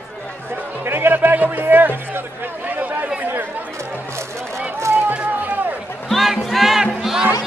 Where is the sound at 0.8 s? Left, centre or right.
Right.